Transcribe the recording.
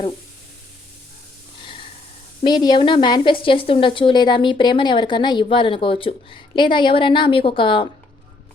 మీరు ఏమైనా మేనిఫెస్ట్ చేస్తుండొచ్చు, లేదా మీ ప్రేమను ఎవరికన్నా ఇవ్వాలనుకోవచ్చు, లేదా ఎవరన్నా మీకు ఒక